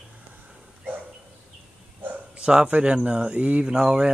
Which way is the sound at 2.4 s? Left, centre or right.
Centre.